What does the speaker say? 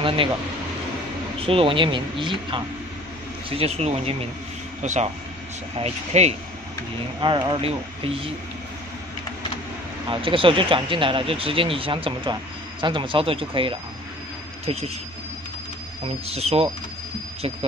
的那个输入文件名1啊，直接输入文件名多少？是 HK0226A1 啊，这个时候就转进来了，就直接你想怎么转，想怎么操作就可以了啊。退出去，我们只说这个。